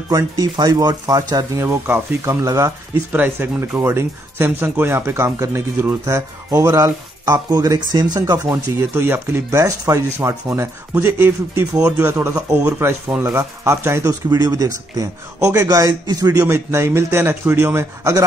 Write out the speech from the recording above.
25 watt fast charging है वो काफी कम लगा इस प्राइस सेगमेंट के अकॉर्डिंग। सैमसंग को यहाँ पे काम करने की जरूरत है। ओवरऑल आपको अगर एक सैमसंग का फोन चाहिए तो ये आपके लिए best 5G smartphone है। मुझे A54 जो है थोड़ा सा over price phone लगा, आप चाहें तो उसकी वीडियो भी देख सकते हैं। ओके गाइस, इस वीडियो में इतना ही, मिलते हैं नेक्स्ट वीडियो में। अगर